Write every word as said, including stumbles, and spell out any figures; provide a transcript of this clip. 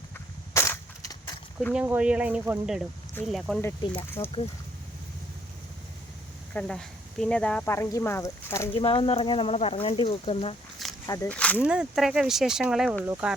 കുഞ്ഞൻ കോഴികളെ ഇനി കൊണ്ടിടും. ഇല്ല, കൊണ്ടിട്ടില്ല. നോക്ക്, കണ്ട. പിന്നെ ദാ പറങ്കിമാവ്. പറങ്കിമാവ് എന്ന് പറഞ്ഞാൽ നമ്മൾ പറങ്ങണ്ടി പൂക്കുന്ന അത്. ഇന്ന് ഇത്രയൊക്കെ വിശേഷങ്ങളേ ഉള്ളൂ. കാരണം.